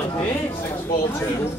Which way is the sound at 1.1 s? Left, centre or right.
Left.